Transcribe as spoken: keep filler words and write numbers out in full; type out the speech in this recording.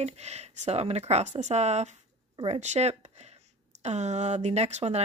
So I'm gonna cross this off, red ship. Uh, the next one that